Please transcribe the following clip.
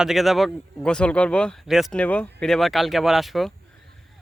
আজকে যাবো, গোসল করব, রেস্ট নেব, ফিরে আবার কালকে আবার আসবো।